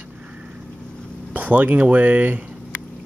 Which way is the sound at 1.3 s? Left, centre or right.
Right.